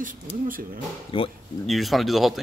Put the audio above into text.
Look at my shit, man. You just want to do the whole thing?